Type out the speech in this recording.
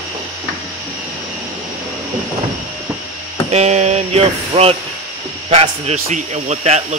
And your front passenger seat and what that looks